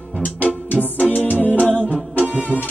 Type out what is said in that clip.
Quisiera.